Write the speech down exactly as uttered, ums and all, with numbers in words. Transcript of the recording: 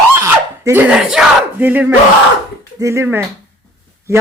Delirme. Delireceğim. Delirme. Delirme.